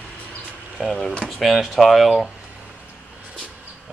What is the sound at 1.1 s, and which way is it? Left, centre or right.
Speech, centre.